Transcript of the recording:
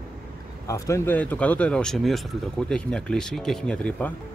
Αυτό είναι το κατώτερο σημείο στο φιλτροκούτι, έχει μια κλίση και έχει μια τρύπα.